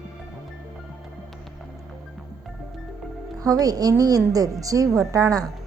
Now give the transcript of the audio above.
હવે એની અંદર જે વટાણા